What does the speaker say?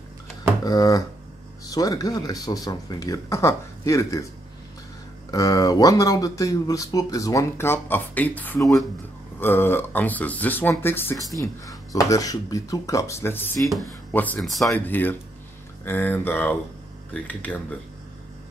Swear to God, I saw something here. Here it is. One rounded tablespoon is 1 cup of 8 fluid ounces. This one takes 16, so there should be 2 cups. Let's see what's inside here, and I'll take a gander.